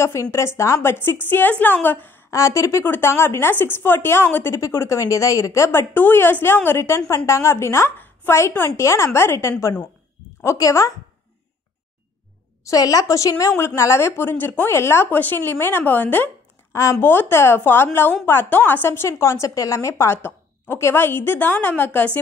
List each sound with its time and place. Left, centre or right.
0.0 s a woman's voice: left
1.3 s a woman's voice: left
2.3 s a woman's voice: left
2.8 s a woman's voice: left
8.0 s a sound: left
8.4 s a woman's voice: left
12.6 s a woman's voice: left
16.7 s a woman's voice: left